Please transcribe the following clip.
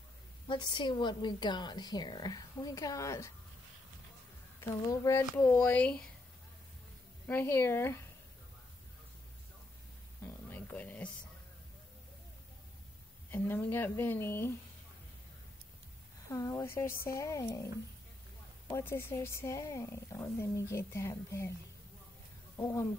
Let's see what we got here. We got the little red boy right here. Oh my goodness. And then we got Vinny. Huh, what's her say? What does her say? Oh, let me get that belly. Oh, I'm